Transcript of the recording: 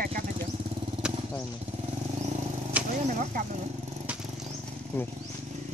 កាត់អញ្ចឹង តែមក ហើយនឹងកាត់ហ្នឹង នេះ។